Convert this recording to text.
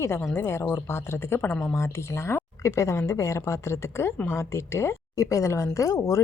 இதை வந்து வேறு ஒரு பாத்திரத்துக்கு இப்போ நம்ம மாற்றிக்கலாம். இப்போ இதை வந்து வேறு பாத்திரத்துக்கு மாற்றிட்டு இப்போ இதில் வந்து 1